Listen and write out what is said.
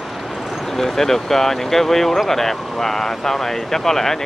Sẽ được những cái view rất là đẹp, và sau này chắc có lẽ những